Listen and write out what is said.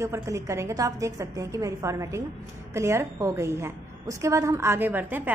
ऊपर क्लिक करेंगे तो आप देख सकते हैं कि मेरी फॉर्मेटिंग क्लियर हो गई है। उसके बाद हम आगे बढ़ते हैं।